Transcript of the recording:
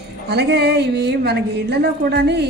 అలాగే ఇవి మనకి ఇళ్లలో కూడా.